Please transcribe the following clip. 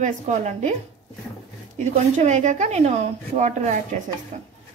వేసుకోవాలండి. ఇది కొంచెం వేగాక నేను వాటర్ యాడ్ చేసేస్తాను.